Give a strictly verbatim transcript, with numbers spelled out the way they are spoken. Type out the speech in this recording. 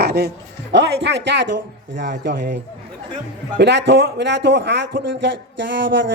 เนี่ยเออไอ้ทางจ้าตัวไม่ใช่เจ้าเอง เวลาโทรเวลาโทรหาคนอื่นก็จ้าว่าไง.